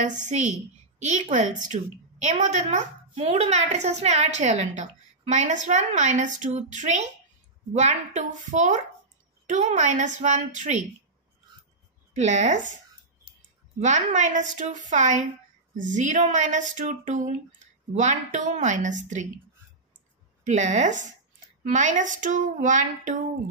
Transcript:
C equals to ఏమవుతుందమ్మా? మూడు మ్యాట్రిసెస్ని add చేయాలంట. -1 -2 3 1 2 4 2 -1 3 plus 1 -2 5 0 -2 2 1 2 -3 plus -2 1 2.